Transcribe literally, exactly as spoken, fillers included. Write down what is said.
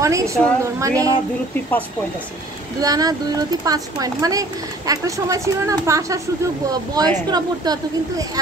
অনেক সুন্দর, মানে দুই আনা দুই রত্তি পাঁচ পয়েন্ট আছে। দুই আনা দুই রতি পাঁচ পয়েন্ট। মানে একটা সময় ছিল না বাসার সুযোগ বয়স্করা পড়তে হতো, কিন্তু।